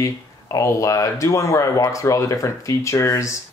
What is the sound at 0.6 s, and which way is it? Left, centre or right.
Speech, left.